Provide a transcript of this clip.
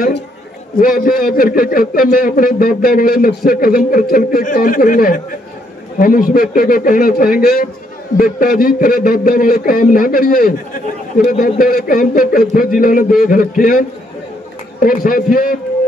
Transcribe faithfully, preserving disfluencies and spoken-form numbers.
वो आगे आकर के कहता, मैं अपने दादा वाले नक्शे कदम पर चल के काम करूंगा। हम उस बेटे को कहना चाहेंगे, बेटा जी, तेरे दादा वाले काम ना करिए, तेरे दादा वाले काम तो कैथल जिला ने देख रखे हैं। और साथियों।